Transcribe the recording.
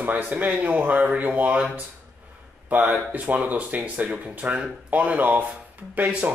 Customize the menu however you want, but it's one of those things that you can turn on and off based on